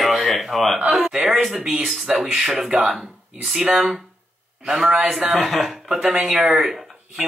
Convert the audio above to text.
Okay, hold on. There is the beasts that we should have gotten. You see them? Memorize them. Put them in your